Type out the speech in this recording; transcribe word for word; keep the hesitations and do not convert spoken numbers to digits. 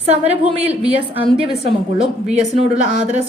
സമരഭൂമിയിൽ V S അന്ത്യവിശ്രമം കൊള്ളും. V എസിനോടുള്ള ആദര.